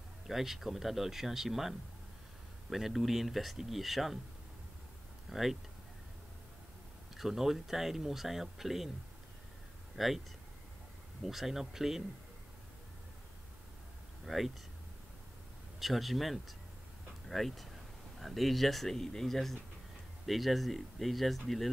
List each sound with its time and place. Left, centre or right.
0.3 s speech: centre
5.3 s speech: centre
7.2 s speech: centre
9.9 s speech: centre
11.2 s speech: centre
14.2 s speech: centre
15.8 s speech: centre